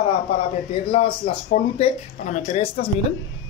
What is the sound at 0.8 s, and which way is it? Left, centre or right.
Speech, left.